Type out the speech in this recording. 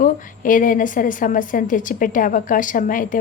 ఏదైనా సరే సమస్యను తెచ్చిపెట్టే అవకాశం అయితే.